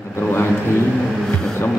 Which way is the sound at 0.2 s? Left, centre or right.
Left.